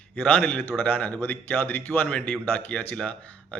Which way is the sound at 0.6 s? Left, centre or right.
Left.